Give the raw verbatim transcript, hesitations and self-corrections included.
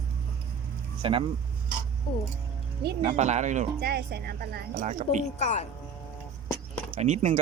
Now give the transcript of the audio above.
ใส่น้ อู้นิดนึง ำน้ำปลาร้าด้วยลูก ใช่ใส่น้ำปลาร้า ปลาร้ากะปิ ปรุงก่อน ใส่นิดนึง。